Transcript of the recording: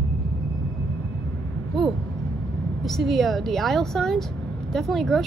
Ooh, you see the aisle signs? Definitely grocery.